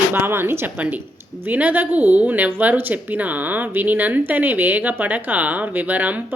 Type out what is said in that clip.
భావాన్ని చెప్పండి. వినదగు నెవ్వరు చెప్పినా వినినంతనే వేగపడక వివరంప.